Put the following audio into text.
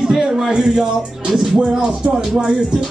Dead right here, y'all. This is where it all started right here.